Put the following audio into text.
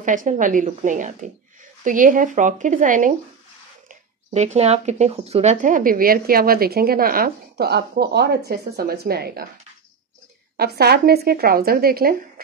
Professional वाली look नहीं आती। तो ये है फ्रॉक की डिज़ाइनिंग, देख लें आप कितनी खूबसूरत है। अभी वेयर किया हुआ देखेंगे ना आप तो आपको और अच्छे से समझ में आएगा। अब साथ में इसके ट्राउज़र देख लें।